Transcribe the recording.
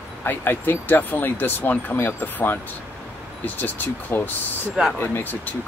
I think definitely this one coming up the front is just too close. To that one. It makes it too